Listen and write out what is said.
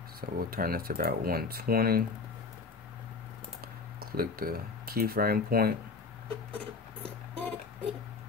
So we'll turn this to about 120. Click the keyframe point.